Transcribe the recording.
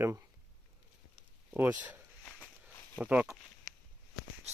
Ось. Отак.